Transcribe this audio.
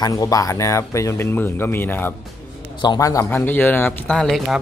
1,000 กว่าบาทนะครับไปจนเป็นหมื่นก็มีนะครับ 2,000 3,000 ก็เยอะนะครับกีตาร์เล็กครับ